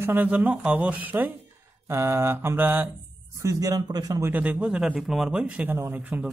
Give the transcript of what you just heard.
জন্য অবশ্যই আমরা switch gear and protection বইটা দেখবো, যেটা ডিপ্লোমার বই, সেখানে অনেক সুন্দর।